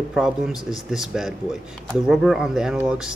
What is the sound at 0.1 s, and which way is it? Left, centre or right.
Speech, centre.